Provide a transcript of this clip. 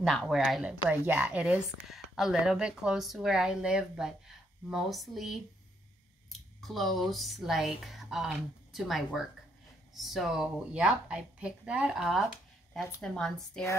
Not where I live, but yeah, it is a little bit close to where I live, but mostly close like to my work. So yep, I picked that up. That's the Monstera.